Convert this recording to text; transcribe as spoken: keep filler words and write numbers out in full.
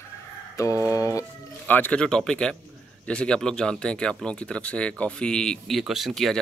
तो आज का जो टॉपिक है, जैसे कि आप लोग जानते हैं कि आप लोगों की तरफ से काफ़ी ये क्वेश्चन किया।